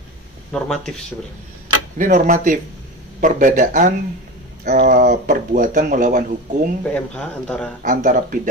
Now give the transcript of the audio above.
Normatif sebenarnya. Ini normatif. Perbedaan perbuatan melawan hukum PMH antara